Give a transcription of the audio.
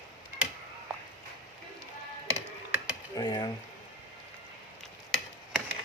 Ayan.